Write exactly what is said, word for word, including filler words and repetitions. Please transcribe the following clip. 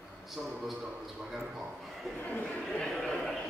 Uh, some of us don't, that's why I gotta qualify.